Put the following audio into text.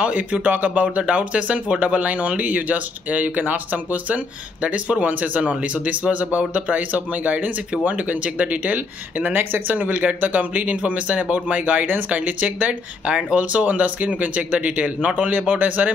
Now if you talk about the doubt session, 499 only, you just you can ask some question, that is for one session only. So this was about the price of my guidance. If you want, you can check the detail. In the next section, you will get the complete information about my guidance. Kindly check that, and also on the screen you can check the detail, not only about SRM.